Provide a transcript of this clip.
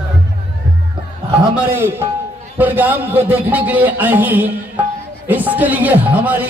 हमारे प्रोग्राम को देखने के लिए आए हैं, इसके लिए हमारी।